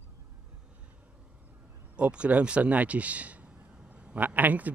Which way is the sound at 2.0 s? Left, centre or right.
Centre.